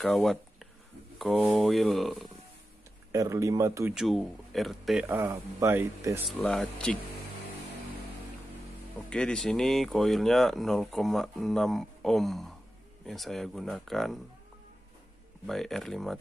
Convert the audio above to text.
Kawat coil R57 RTA by Teslacic. Oke, di sini koilnya 0,6 ohm yang saya gunakan by R57.